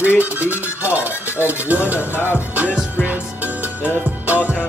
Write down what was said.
Brittany Hall, of one of my best friends of all time.